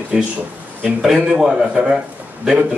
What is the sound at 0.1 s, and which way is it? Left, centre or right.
Speech, centre.